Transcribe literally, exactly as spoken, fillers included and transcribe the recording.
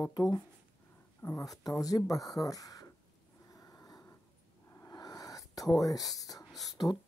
В този бахър, тоест студ.